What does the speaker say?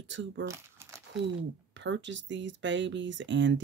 YouTuber who purchased these babies and